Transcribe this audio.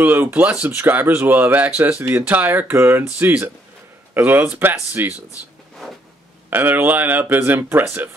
Hulu Plus subscribers will have access to the entire current season, as well as past seasons. And their lineup is impressive.